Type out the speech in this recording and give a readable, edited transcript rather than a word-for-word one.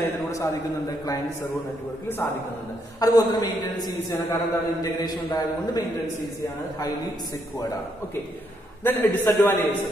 ഇതിലൂടെ സാധിക്കുന്നുണ്ട്, client server നെറ്റ്വർക്കിൽ സാധിക്കുന്നുണ്ട്. അതുപോലെ തന്നെ മെയിന്റനൻസ് ഈസിയാണ്. കാരണം എന്താണ്? ഇന്റഗ്രേഷൻ ഉണ്ടായതുകൊണ്ട് മെയിന്റനൻസ് ഈസിയാണ്, ഹൈലി സെക്യൂർഡ് ആണ്. Okay, then disadvantage.